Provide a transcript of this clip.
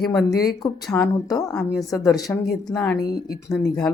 हे मंदिरही खूप छान होतं. आम्ही असं दर्शन घेतलं आणि इथनं निघालो.